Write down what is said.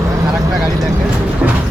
আর একটা গাড়ি দেখেন।